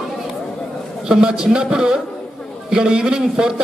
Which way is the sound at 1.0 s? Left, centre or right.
Centre.